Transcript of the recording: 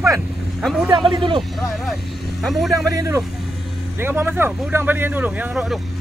Pan, hang udang balik dulu. Hang udang balik dulu. Jangan buang masa, udang balik dulu yang rok tu.